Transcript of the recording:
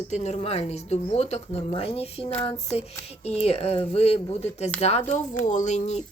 Нормальний здобуток, нормальні фінанси, і ви будете задоволені.